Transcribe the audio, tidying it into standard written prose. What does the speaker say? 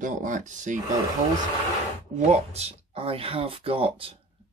Don't like to see bolt holes. What I have got